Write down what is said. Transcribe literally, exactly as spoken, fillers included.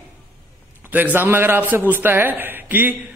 तो एग्जाम में अगर आपसे पूछता है कि।